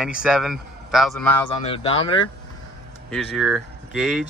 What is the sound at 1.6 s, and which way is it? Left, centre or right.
Speech, centre.